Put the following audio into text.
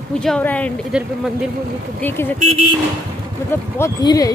पूजा हो रहा है एंड इधर पे मंदिर तो देख ही सकते हैं, मतलब बहुत भीड़ है।